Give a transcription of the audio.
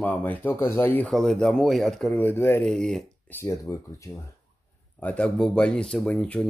Мамой. Только заехали домой, открыли двери, и свет выключила. А так бы в больнице бы ничего не.